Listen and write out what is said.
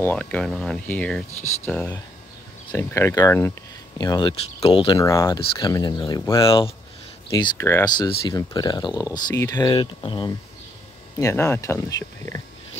A lot going on here. It's just same kind of garden. You know, the goldenrod is coming in really well. These grasses even put out a little seed head. Yeah, not a ton to show here.